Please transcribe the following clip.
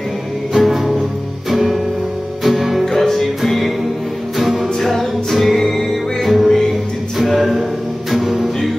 ก็ชีวิต ทั้งชีวิตมีแต่เธอ อยู่